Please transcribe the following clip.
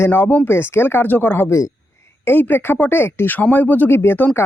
নবম pay scale কার্যকর হবে। এই প্রেক্ষাপটে একটি সময়োপযোগী বেতন।